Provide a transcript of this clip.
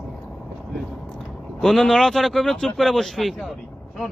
কোনো নড়াচড়া করবি না, চুপ করে বসবি। শোন।